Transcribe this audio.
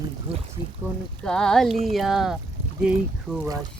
চিকন কালিয়া দেখো।